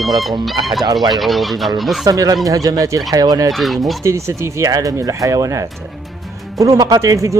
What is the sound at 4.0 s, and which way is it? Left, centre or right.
Speech, right.